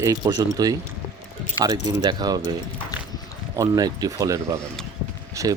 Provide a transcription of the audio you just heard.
এই পর্যন্তই। আরেকদিন দেখা হবে অন্য একটি ফলের বাগানে। সেই।